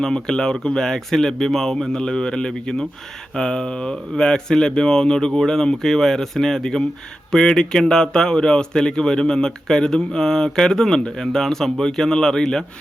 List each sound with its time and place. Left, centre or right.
0.0 s speech: centre